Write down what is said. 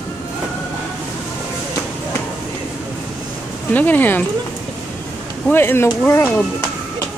Look at him. What in the world?